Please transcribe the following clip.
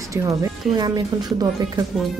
হবে। তো আমি এখন শুধু অপেক্ষা করব।